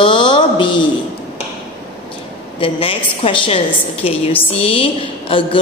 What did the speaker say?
B. The next questions, okay, you see a.